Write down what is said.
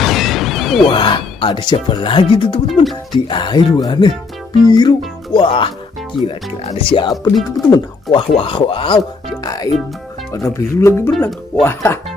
Wah, ada siapa lagi tuh teman-teman di air warna biru. Wah, kira-kira ada siapa nih teman-teman? Wah, wah, wow, di air warna biru lagi berenang. Wah,